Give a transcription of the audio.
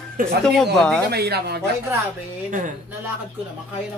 Gusto mo ba? Hindi ka mahirap Oy, grabe. Nalakad ko naman. Kaya.